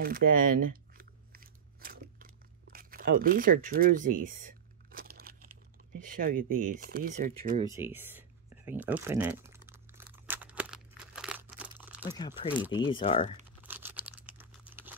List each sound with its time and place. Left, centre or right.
0.0 s chewing: right
6.0 s speech: right
7.7 s typing: centre
12.2 s speech: centre
13.6 s crumpling: centre